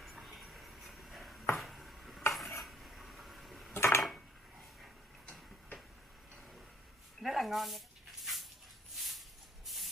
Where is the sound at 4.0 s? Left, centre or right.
Centre.